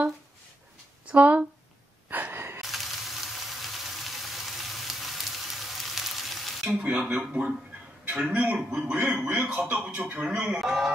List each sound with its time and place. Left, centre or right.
1.0 s speech: right
2.0 s a sound: right
2.6 s frying: centre
6.8 s a man's voice: right
10.6 s music: centre